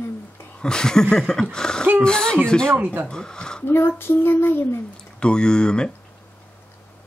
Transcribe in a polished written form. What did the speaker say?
金魚の夢を見たの？昨日金魚の夢見た。どういう夢？